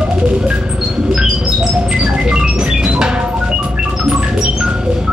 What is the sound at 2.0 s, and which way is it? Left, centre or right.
Music, centre.